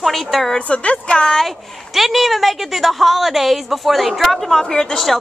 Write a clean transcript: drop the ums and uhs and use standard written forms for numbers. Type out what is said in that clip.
23rd. So this guy didn't even make it through the holidays before they dropped him off here at the shelter.